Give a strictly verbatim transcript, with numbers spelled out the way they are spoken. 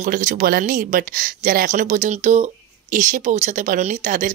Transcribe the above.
করে কিছু বলার নেই, বাট যারা এখনও পর্যন্ত এসে পৌঁছাতে পারোনি তাদের।